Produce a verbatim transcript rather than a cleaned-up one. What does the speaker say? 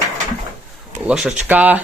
Лошачка.